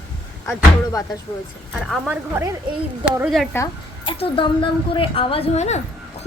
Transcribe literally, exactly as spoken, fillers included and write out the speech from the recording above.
আর ঝোড়ো বাতাস বইছে। আর আমার ঘরের এই দরজাটা এত দাম দাম করে আওয়াজ হয় না।